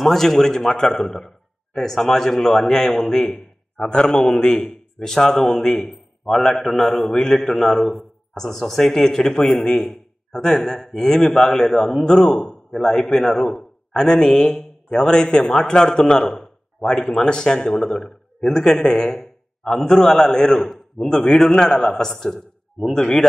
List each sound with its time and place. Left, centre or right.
0.0 s a man's voice: centre